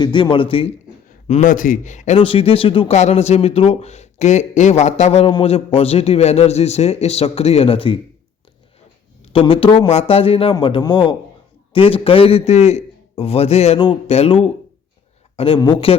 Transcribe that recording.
સિદ્ધિ મળતી નથી. એનું સીધે સીધું કારણ છે મિત્રો કે એ વાતાવરણમાં જે પોઝિટિવ એનર્જી છે એ સક્રિય નથી. તો મિત્રો, માતાજીના મઢમાં તેજ કઈ રીતે વધે એનું પહેલું અને મુખ્ય